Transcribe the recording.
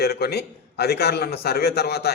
చేరుకొని అధికారులను సర్వే తర్వాత.